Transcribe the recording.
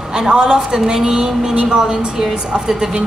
And all of the many, many volunteers of the Da Vinci.